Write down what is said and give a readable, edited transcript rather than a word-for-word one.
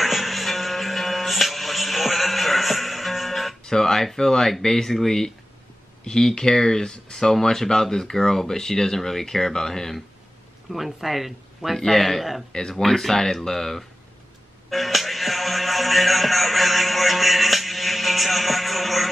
So much more than perfect. So I feel like basically he cares so much about this girl, but she doesn't really care about him. One-sided. One-sided love. It's one-sided love. Right now I know that I'm not really worth it. If you give me time, I could work.